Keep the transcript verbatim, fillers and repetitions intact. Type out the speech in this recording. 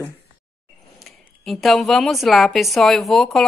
Então, vamos lá, pessoal, eu vou colocar.